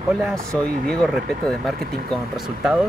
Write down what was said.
Hola, soy Diego Repetto de Marketing con Resultados.